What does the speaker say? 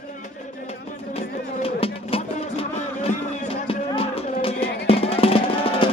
10 ಲಕ್ಷ ರೂಪಾಯಿ.